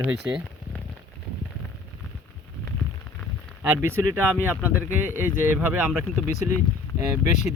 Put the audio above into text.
হয়েছে। আর বিচুলিটা আমি আপনাদেরকে এই যে এভাবে আমরা কিন্তু বিচুলি বেশি।